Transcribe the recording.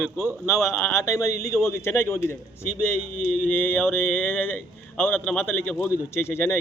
ನಾವು ಆ ಟೈಮಲ್ಲಿ ಇಲ್ಲಿಗೆ ಹೋಗಿ ಚೆನ್ನೈಗೆ ಹೋಗಿದ್ದೇವೆ. CBI ಅವರ ಹತ್ರ ಮಾತಾಡಲಿಕ್ಕೆ ಹೋಗಿದ್ದು ಚೆನ್ನೈ.